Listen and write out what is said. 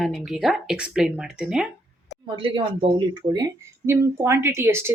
ನಾನು ನಿಮಗೀಗ ಎಕ್ಸ್ಪ್ಲೈನ್ ಮಾಡ್ತೀನಿ. ಮೊದಲಿಗೆ ಒಂದು ಬೌಲ್ ಇಟ್ಕೊಳ್ಳಿ. ನಿಮ್ಮ ಕ್ವಾಂಟಿಟಿ ಎಷ್ಟಿದೆ.